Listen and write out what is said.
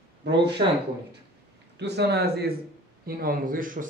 روشن کنید. دوستان عزیز، این آموزش رو.